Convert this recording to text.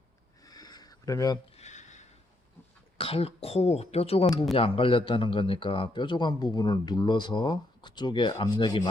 그러면 칼코 뾰족한 부분이 안 갈렸다는 거니까 뾰족한 부분을 눌러서 그쪽에 압력이.